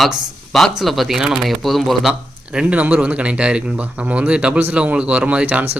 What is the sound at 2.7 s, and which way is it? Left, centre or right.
Speech, right.